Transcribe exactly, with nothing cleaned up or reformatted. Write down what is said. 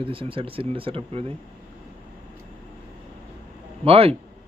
Set up করে দিই ভাই।